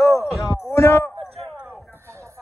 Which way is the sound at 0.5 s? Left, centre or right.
Left.